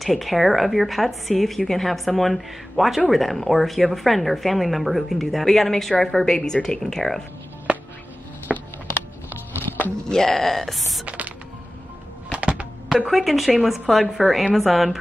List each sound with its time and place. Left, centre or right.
0.0 s a woman's voice: centre
8.5 s a sound: centre
10.0 s speech: centre
11.1 s music: right
12.4 s a sound: right
12.9 s a woman's voice: centre